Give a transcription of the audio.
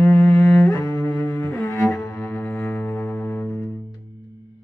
(no speech)